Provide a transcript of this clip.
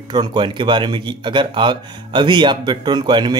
बिट्रॉन coin के बारे में कि अगर आप अभी आप बिट्रॉन कॉइन में